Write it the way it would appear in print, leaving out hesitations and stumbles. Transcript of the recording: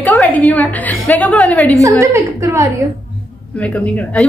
Makeup बैठी हुई हूँ मैं, मेकअप करवाने बैठी हुई हूँ। समझे मेकअप करवा रही हो? मेकअप नहीं करवा।